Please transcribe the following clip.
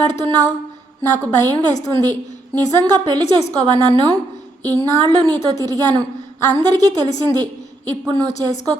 మాట్లాడుతున్నావు? నాకు భయం వేస్తుంది. నిజంగా పెళ్లి చేసుకోవా నన్ను? ఇన్నాళ్ళు నీతో తిరిగాను, అందరికీ తెలిసింది. ఇప్పుడు నువ్వు చేసుకో.